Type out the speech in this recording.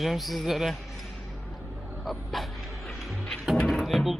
Sizlere. Hop. Ne buldum?